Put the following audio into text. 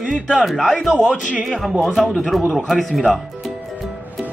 일단 라이더 워치 한번 사운드 들어보도록 하겠습니다.